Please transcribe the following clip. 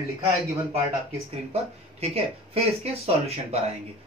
लिखा है given part आपकी स्क्रीन पर, ठीक है। फिर इसके सॉल्यूशन पर आएंगे।